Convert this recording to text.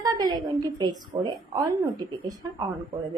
Bell আইকনটি press করে all notification on করে দেবেন।